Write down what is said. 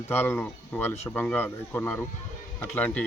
ఫలితాలను వాళ్ళు శుభంగా గైకొన్నారు. అట్లాంటి.